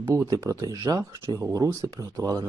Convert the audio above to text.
Забути про той жах, що його уруси приготували.